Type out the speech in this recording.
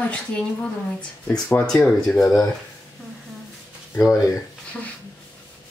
Что я не буду мыть. Эксплуатирую тебя, да? Говори.